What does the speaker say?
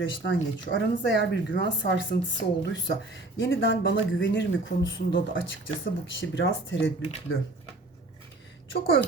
Süreçten geçiyor. Aranızda eğer bir güven sarsıntısı olduysa yeniden bana güvenir mi konusunda da açıkçası bu kişi biraz tereddütlü. Çok